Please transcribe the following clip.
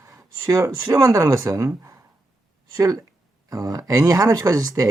수렴한다는 것은 n이 한없이 커졌을 때.